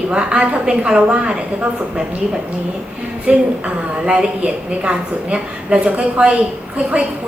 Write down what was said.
ว่าเธอเป็นฆราวาสเนี่ยเธอก็ฝึกแบบนี้แบบนี้ ซึ่งรายละเอียดในการฝึกเนี่ยเราจะค่อยๆค่อยๆคุ